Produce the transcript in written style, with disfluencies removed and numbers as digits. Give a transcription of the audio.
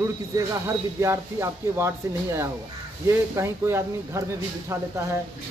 कीजिएगा। हर विद्यार्थी आपके वार्ड से नहीं आया होगा, ये कहीं कोई आदमी घर में भी बिठा लेता है।